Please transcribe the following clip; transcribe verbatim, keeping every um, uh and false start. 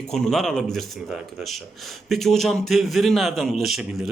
Konular alabilirsiniz arkadaşlar. Peki hocam, tezleri nereden ulaşabiliriz?